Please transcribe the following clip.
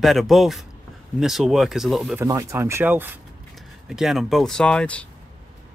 Bed above, and this will work as a little bit of a nighttime shelf. Again on both sides.